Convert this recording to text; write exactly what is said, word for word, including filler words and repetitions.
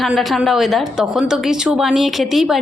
ঠান্ডা ঠান্ডা ওয়েদার, তখন তো কিছু বানিয়ে খেতেই পারি।